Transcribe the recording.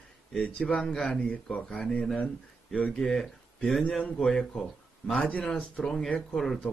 예, 지방간이 있고 간에는 여기에 변형 고에코, marginal strong echo를.